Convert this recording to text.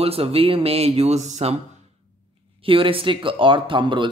We may use some heuristic or thumb rule.